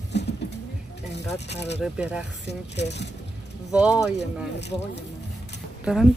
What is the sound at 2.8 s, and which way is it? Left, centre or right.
Speech, left.